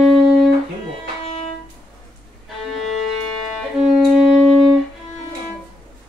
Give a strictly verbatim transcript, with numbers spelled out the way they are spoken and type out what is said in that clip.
苹果。